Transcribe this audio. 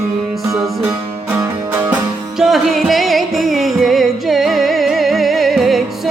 Sazı. Cahile diyecek.